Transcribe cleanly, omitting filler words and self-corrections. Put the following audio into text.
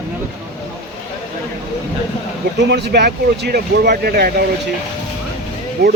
ఒక 2 months back కూడా వచ్చి ఇక్కడ బోర్డు పట్టినట్టు హైదరాబాద్ వచ్చి బోర్డు.